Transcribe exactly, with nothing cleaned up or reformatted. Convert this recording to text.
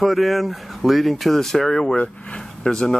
Put in, leading to this area where there's another.